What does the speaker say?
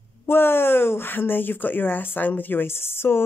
Whoa! And there you've got your air sign with your Ace of Swords.